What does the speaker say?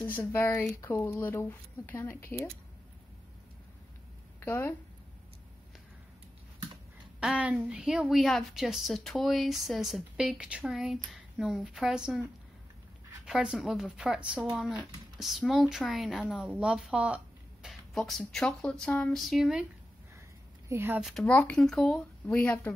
Is a very cool little mechanic here. Go. And here we have just the toys. There's a big train, normal present, present with a pretzel on it, a small train and a love heart, box of chocolates, I'm assuming. We have the rocking core. We have the